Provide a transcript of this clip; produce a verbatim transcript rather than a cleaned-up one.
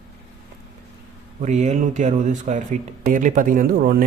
ஒரு ஏழ்நூற்றி அறுபது square feet. Nearly பார்த்தீங்கன்னா வந்து ஒரு ஒன்.